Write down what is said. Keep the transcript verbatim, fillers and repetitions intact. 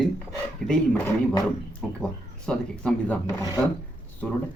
இடையில் மட்டுமே வரும், ஓகேவா? ஸோ அதுக்கு எக்ஸாம்பிள் தான் அந்த பார்த்தா. சோலோட.